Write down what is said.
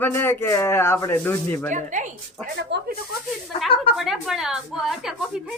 બને કે આપણે દૂધની બને? એમ નહીં, એટલે કોફી તો કોફી જ નાખવી જ પડે, પણ અત્યારે કોફી થઈ.